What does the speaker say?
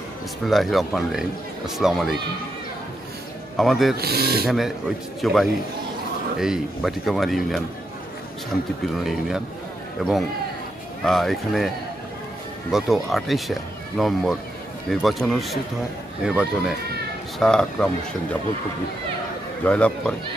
বিসমিল্লাহির রহমানির রহিম। আসসালামু আলাইকুম। আমাদের এখানে ঐতিহ্যবাহী এই বাটিকামারী ইউনিয়ন, শান্তিপূর্ণ ইউনিয়ন, এবং এখানে গত 28শে নভেম্বর নির্বাচন অনুষ্ঠিত হয়। নির্বাচনে শাহ আকরাম হোসেন জাফর ফকির জয়লাভ করে।